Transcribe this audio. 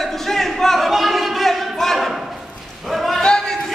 Душе им парень!